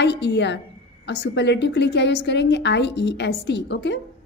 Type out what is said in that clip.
IER, और superlative के लिए क्या यूज़ करेंगे? IEST, okay.